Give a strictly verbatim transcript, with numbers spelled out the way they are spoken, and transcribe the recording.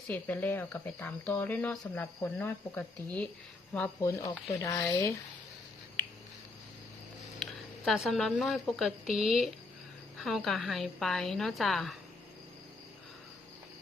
เศษไปแล้วก็ไปตามต่อด้วยเนาะสำหรับผลน้อยปกติ ว่าผลออกตัวใด จากสำหรับน้อยปกติ เฮาก็ให้ไปเนาะจ้ะ